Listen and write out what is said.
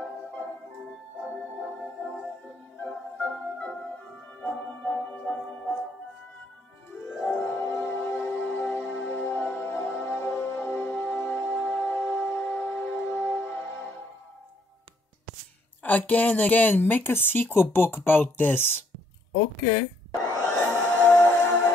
Again, again, make a sequel book about this. Okay.